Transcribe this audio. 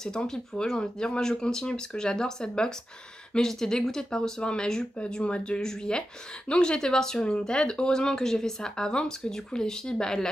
C'est tant pis pour eux, j'ai envie de dire. Moi je continue parce que j'adore cette box, mais j'étais dégoûtée de pas recevoir ma jupe du mois de juillet. Donc j'ai été voir sur Vinted. Heureusement que j'ai fait ça avant parce que du coup les filles, bah, elles